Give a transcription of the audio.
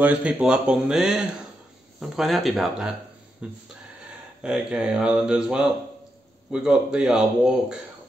Those people up on there, I'm quite happy about that. Okay, Islanders, well, we got the walk.